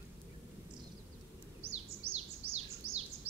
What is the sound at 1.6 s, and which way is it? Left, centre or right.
Bird, centre.